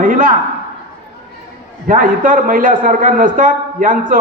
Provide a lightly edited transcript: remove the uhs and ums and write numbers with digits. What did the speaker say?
महिला ह्या इतर महिलासारख्या नसतात. यांचं.